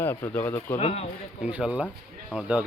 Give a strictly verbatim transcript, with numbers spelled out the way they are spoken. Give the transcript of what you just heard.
আপনি যোগাযোগ করবেন, ইনশাল্লাহ আমরা দেওয়া।